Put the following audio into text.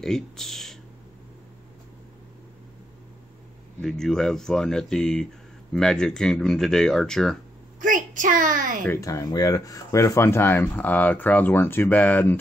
Did you have fun at the Magic Kingdom today, Archer? Great time! Great time. We had a fun time. Crowds weren't too bad.